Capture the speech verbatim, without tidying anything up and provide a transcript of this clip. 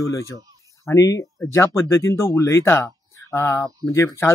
उलोवच्यो आनी ज्या पद्दतीन तो उलयता, म्हणजे.